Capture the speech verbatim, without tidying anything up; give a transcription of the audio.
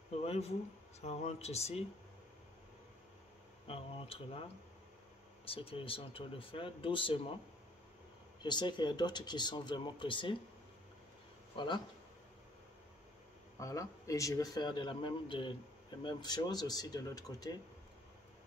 Voyez-vous, ça rentre ici, ça rentre là. Ce que je suis en train de faire doucement. Je sais qu'il y a d'autres qui sont vraiment pressés. Voilà. Voilà. Et je vais faire de la même, de, la même chose aussi de l'autre côté.